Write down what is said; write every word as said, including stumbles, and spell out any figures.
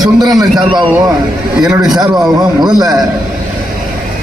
சுந்தரன் சார்பாகவும் என்னுடைய சார்பாகவும் முதல்ல.